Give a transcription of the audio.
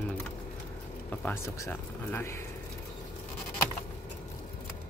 Magpapasok sa ano.